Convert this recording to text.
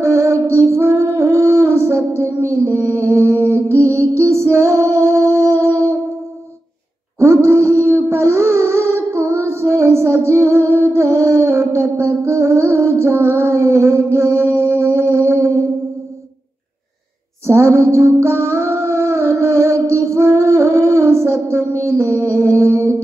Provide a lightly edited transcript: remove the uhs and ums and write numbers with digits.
की फुर्सत मिलेगी किसे, खुद ही पलकों से सजदे टपक जाएंगे। सर झुकाने की फुर्सत मिलेगी।